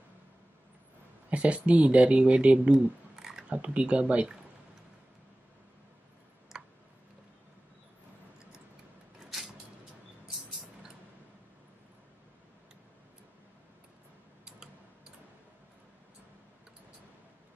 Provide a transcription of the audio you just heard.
SSD dari WD Blue 1 GB.